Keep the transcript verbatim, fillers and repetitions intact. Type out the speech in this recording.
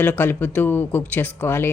కలుపుతూ కుక్ చేసుకోవాలి.